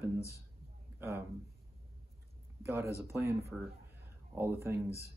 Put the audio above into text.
God has a plan for all the things.